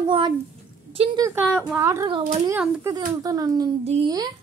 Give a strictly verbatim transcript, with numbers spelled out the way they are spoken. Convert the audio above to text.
Urgent water కావాలి, అందుకే వెళ్తున్నాను నేను దిగి.